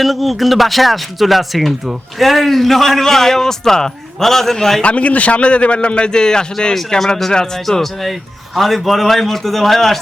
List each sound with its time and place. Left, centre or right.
0.0 s speech: centre
4.8 s a man's voice: left; by 10.0 s centre